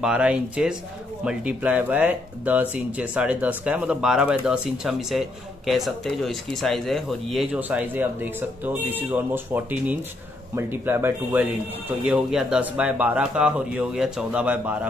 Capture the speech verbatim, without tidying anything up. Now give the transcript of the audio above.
बारह inches multiply by दस inches, साढ़े दस का है, मतलब बारह बाय दस इंच हम इसे कह सकते हैं जो इसकी साइज है। और ये जो साइज है आप देख सकते हो, this is almost fourteen inch multiply by twelve inch. तो ये हो गया दस बाय बारह का और ये हो गया चौदह बाय बारह।